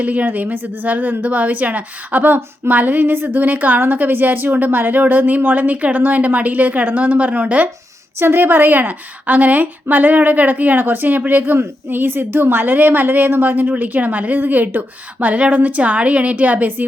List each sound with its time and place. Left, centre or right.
0.0 s speech: right
8.2 s speech: right